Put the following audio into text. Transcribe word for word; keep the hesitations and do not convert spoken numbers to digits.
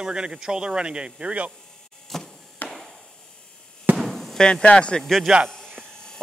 And we're gonna control the running game. Here we go. Fantastic, good job.